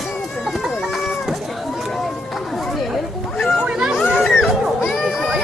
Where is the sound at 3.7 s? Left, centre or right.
Right.